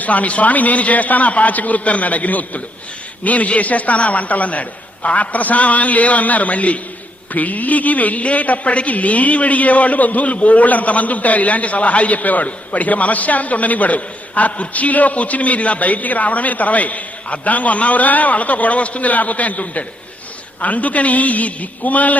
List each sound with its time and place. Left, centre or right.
0.0 s a woman's voice: left